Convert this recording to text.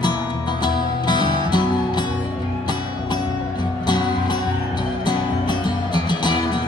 (no speech)